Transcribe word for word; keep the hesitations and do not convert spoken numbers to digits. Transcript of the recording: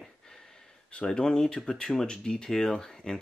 So I don't need to put too much detail into